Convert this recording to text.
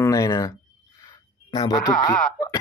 నాయన నా బతుక్కి.